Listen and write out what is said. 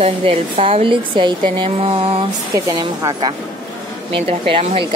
Es del Publix y ahí tenemos, ¿qué tenemos acá? Mientras esperamos el